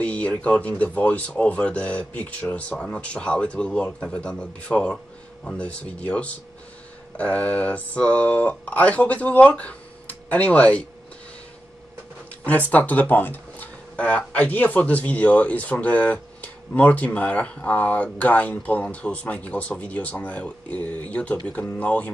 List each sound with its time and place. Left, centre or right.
0.0 s speech: centre
12.4 s speech: centre